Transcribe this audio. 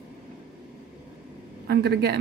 I'm gonna get